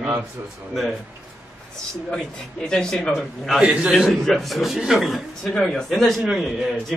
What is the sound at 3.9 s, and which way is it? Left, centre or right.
A man's voice, centre.